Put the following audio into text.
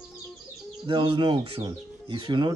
There was no option. If you're not